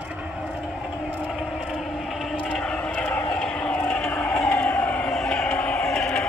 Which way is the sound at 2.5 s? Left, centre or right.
Left.